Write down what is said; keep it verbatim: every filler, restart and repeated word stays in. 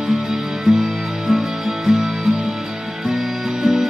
(no speech)